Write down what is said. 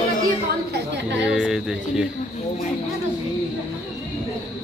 ये देखिए।